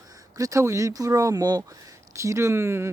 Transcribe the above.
그렇다고 일부러 뭐 기름